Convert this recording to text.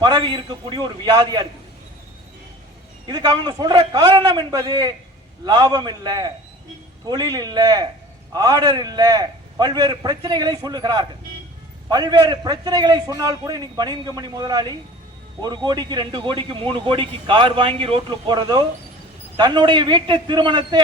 பரவி இருக்கக்கூடிய ஒரு வியாதியா இருக்கு. இதுக்கு அவங்க சொல்ற காரணம் என்பது லாபம் இல்லை, தொழில் இல்லை, ஆர்டர் இல்லை, பல்வேறு பிரச்சனைகளை சொல்லுகிறார்கள். பல்வேறு பிரச்சனைகளை சொன்னால் கூட இன்னைக்கு பனியன் கம்பெனி முதலாளி 1 கோடிக்கு 2 கோடிக்கு 3 கோடிக்கு கார் வாங்கி ரோட்ல போறதோ, தன்னுடைய வீட்டு திருமணத்தை